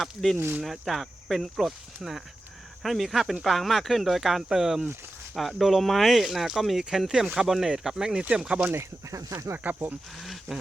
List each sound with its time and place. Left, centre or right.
0.0 s speech: centre
9.0 s speech: right
10.2 s speech: centre